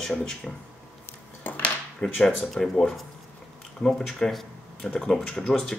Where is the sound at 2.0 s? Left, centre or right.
Left.